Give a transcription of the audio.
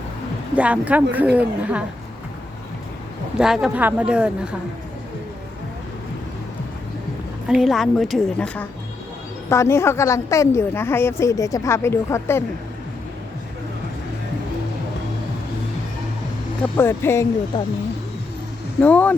ยามค่ำคืนนะคะ ยายก็พามาเดินนะคะ อันนี้ร้านมือถือนะคะ ตอนนี้เขากำลังเต้นอยู่นะคะ FC เดี๋ยวจะพาไปดูเขาเต้น ก็เปิดเพลงอยู่ตอนนี้ นู้น